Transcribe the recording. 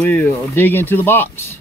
We'll dig into the box.